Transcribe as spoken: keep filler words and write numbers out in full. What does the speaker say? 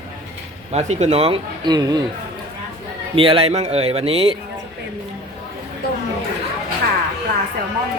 มาสิคุณน้อง อืมอืมมีอะไรมั่งเอ่ยวันนี้ ก็จะเป็น ต้มข่าปลาแซลมอน.